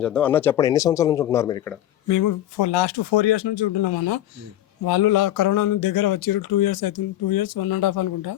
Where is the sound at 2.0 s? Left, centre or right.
Left.